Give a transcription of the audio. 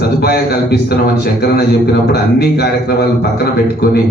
సదుపాయం కల్పిస్తున్నామని శంకరన్న చెప్పినప్పుడు అన్ని కార్యక్రమాలను పక్కన పెట్టుకొని.